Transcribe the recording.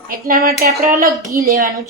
એટલા માટે આપણે અલગ ઘી લેવાનું.